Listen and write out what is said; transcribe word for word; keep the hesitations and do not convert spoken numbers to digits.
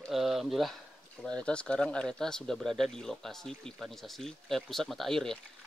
Alhamdulillah, kepada Areta, sekarang Areta sudah berada di lokasi pipanisasi eh, pusat mata air ya.